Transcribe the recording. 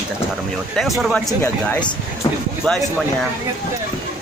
Charmio. Thanks for watching ya guys. Bye semuanya.